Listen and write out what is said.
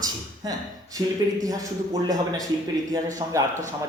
হ্যাঁ, শিল্পের ইতিহাস শুধু পড়লে হবে না, শিল্পের ইতিহাসের সঙ্গে আর্থসামাজিক।